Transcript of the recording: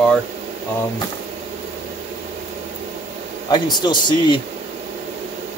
I can still see.